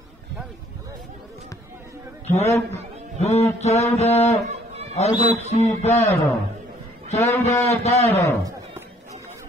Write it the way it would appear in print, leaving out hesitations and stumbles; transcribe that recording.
खेल 2-14, अध्यक्ष 12, 14-12।